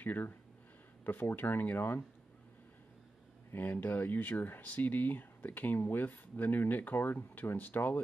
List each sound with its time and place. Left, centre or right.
0.0 s speech: left
3.5 s speech: left